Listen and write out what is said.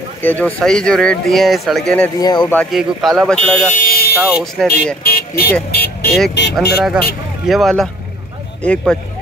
कि जो सही जो रेट दिए हैं इस लड़के ने दिए हैं, और बाकी एक काला बछड़ा का था उसने दिए, ठीक है। एक 15 का ये वाला, एक।